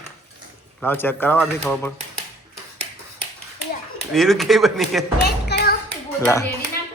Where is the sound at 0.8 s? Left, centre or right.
Centre.